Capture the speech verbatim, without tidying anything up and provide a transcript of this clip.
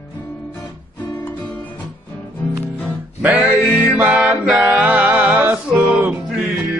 Me imana som ti.